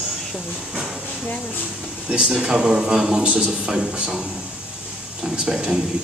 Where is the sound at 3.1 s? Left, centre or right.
Right.